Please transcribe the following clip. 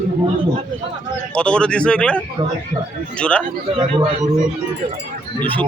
কত করে দিছো এগুলা জোড়া? 200।